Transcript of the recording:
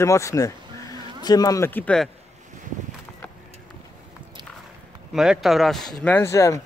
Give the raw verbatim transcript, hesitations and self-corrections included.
Mocny. Dzisiaj mam ekipę Maleta wraz z mężem.